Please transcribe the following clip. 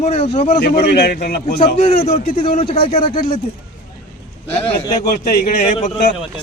समोर deputy डायरेक्टरना phone लावा. समजून येतो किती 2 वर्ष काय काय रखडलं ते. प्रत्येक गोष्ट इकडे हे फक्त.